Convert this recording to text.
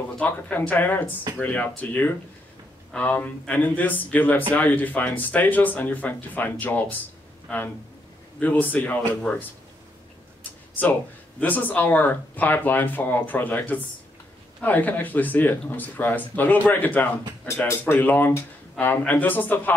A Docker container. It's really up to you. And in this GitLabCI, you define stages and you define jobs. And we will see how that works. So this is our pipeline for our project. It's, oh, you can actually see it. I'm surprised. But we'll break it down. Okay, it's pretty long. And this is the